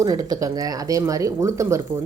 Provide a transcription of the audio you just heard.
எடுத்துக்கோங்க. அதே மாதிரி உளுத்தம்பருப்பு வந்து.